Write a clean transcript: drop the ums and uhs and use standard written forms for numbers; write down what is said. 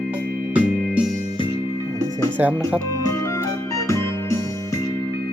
เสียงแซมนะครับ